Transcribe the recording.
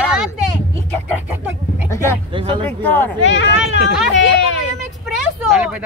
Espérate. ¿Y qué crees que estoy? Suscriptora. Déjalo, Así es como yo me expreso. Dale, pues.